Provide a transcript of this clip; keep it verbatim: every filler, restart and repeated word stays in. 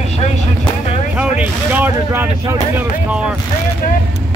Cody Gardner driving Cody Miller's car.